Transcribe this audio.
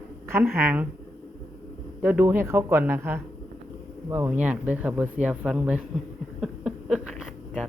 คันหาง เดี๋ยวดูให้เขาก่อนนะคะ เว้ายากเด้อค่ะ บ่เชื่อฟังเบิ่ง กัด